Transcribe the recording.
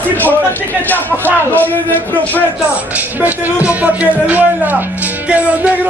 Importante que te ha pasado. No hables del profeta, mete uno pa' que le duela, que los negros.